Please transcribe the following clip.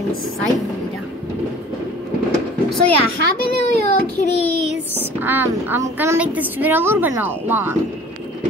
Inside. So yeah, Happy New Year, kitties. I'm gonna make this video a little bit not long.